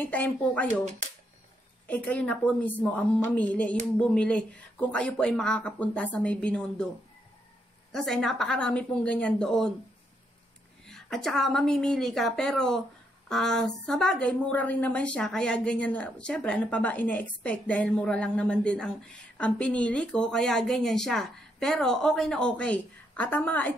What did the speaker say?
Time po kayo, eh kayo na po mismo ang mamili, yung bumili, kung kayo po ay makakapunta sa may Binondo. Kasi napakarami pong ganyan doon. At saka mamimili ka, pero sa bagay, mura rin naman siya, kaya ganyan, syempre, ano pa ba ine-expect dahil mura lang naman din ang pinili ko, kaya ganyan siya. Pero okay na okay. At ang mga